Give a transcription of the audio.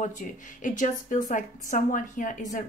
You. It just feels like someone here isn't